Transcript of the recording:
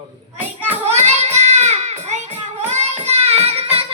ऐका होय का, ऐका होय का, आजपासून.